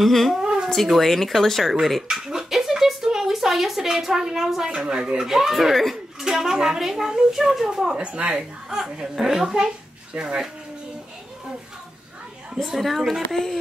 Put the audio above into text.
She can wear any color shirt with it. Isn't this the one we saw yesterday at Target? And I was like, Something like that. Hey, tell my mama they got new JoJo ball. That's nice. Are you okay? She all right. Is that all in that bag?